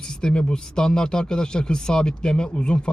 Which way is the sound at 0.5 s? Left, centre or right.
Centre.